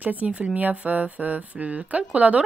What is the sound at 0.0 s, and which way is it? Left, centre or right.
Speech, right.